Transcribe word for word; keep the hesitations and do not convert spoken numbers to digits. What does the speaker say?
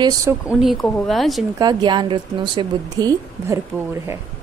सुख उन्हीं को होगा जिनका ज्ञान रत्नों से बुद्धि भरपूर है।